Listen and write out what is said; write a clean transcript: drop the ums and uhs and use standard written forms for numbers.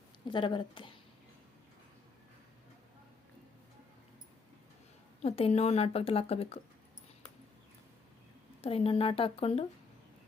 ಈ ಥರ ಬರುತ್ತೆ. ಮತ್ತು ಇನ್ನೊಂದು ನಾಟ್ ಪಕ್ಕದಲ್ಲಿ ಹಾಕ್ಕೋಬೇಕು. ಈ ಥರ ಇನ್ನೊಂದು ನಾಟ್ ಹಾಕ್ಕೊಂಡು.